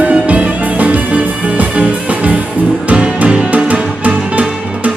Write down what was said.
(no speech)